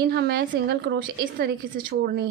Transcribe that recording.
हमें single crochet इस तरीके से छोड़नी।